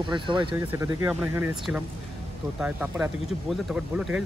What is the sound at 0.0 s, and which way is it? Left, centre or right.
Speech, centre.